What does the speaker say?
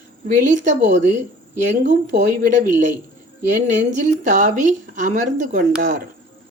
விழித்தபோது எங்கும் போய்விடவில்லை. என் நெஞ்சில் தாவி அமர்ந்து கொண்டார்.